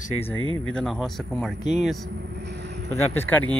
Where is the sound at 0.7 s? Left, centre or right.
Centre.